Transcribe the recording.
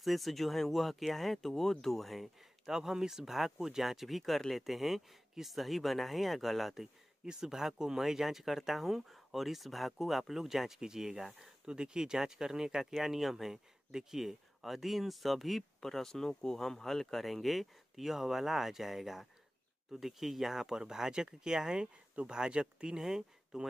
शेष जो है वह क्या है, तो वो 2 हैं। तो अब हम इस भाग को जांच भी कर लेते हैं कि सही बना है या गलत। इस भाग को मैं जांच करता हूं और इस भाग को आप लोग जांच कीजिएगा। तो देखिए जांच करने का क्या नियम है। देखिए यदि इन सभी प्रश्नों को हम हल करेंगे तो यह वाला आ जाएगा। तो देखिए यहाँ पर भाजक क्या है, तो भाजक 3 है, तो मैं